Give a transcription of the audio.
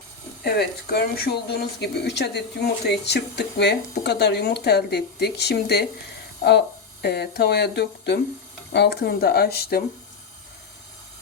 Evet, görmüş olduğunuz gibi 3 adet yumurtayı çırptık ve bu kadar yumurta elde ettik. Şimdi tavaya döktüm. Altını da açtım.